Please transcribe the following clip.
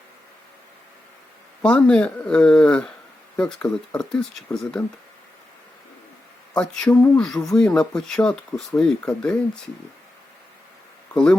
Пане, як сказати, артист чи президент? А чому ж ви на початку своєї каденції, коли